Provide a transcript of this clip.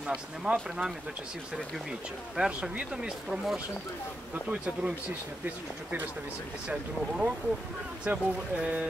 У нас нема, принаймні до часів середньовіччя. Перша відомість про Моршин датується 2 січня 1482 року. Це був